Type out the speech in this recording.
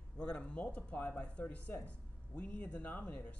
We're going to multiply by 36. We need a denominator.